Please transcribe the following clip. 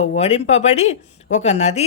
ఓడింపబడి ఒక నదీ.